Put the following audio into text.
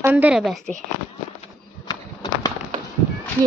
अंदर है वैसे। ये।